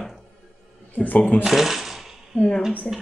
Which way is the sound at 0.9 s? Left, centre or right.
Left.